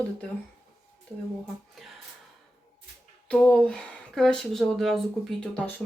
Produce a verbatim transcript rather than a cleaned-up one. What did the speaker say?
Тривога. То краще вже одразу купіть ота, що.